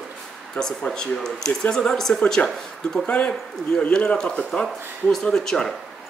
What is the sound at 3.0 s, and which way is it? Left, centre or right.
Speech, left.